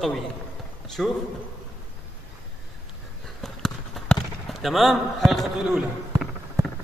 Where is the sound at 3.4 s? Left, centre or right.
Centre.